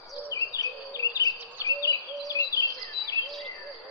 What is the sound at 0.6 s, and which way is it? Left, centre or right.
Insect, left.